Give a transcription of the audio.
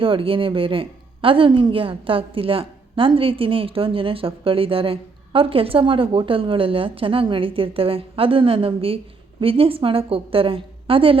ಅಡುಗೆನೇ ಬೇರೆ. ಅದು ನಿನಗೆ ಅರ್ಥ ಆಗ್ತಿಲ್ಲ. ನನ್ನ ರೀತಿಯೇ ಎಷ್ಟೊಂದು ಜನ ಶೆಫ್ಗಳಿದ್ದಾರೆ. ಅವ್ರು ಕೆಲಸ ಮಾಡೋ ಹೋಟೆಲ್ಗಳೆಲ್ಲ ಚೆನ್ನಾಗಿ ನಡೀತಿರ್ತವೆ. ಅದನ್ನು ನಂಬಿ ಬಿಸ್ನೆಸ್ ಮಾಡೋಕ್ಕೆ ಹೋಗ್ತಾರೆ. ಅದೆಲ್ಲ.